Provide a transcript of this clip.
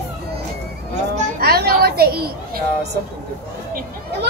I don't know what they eat. Something different.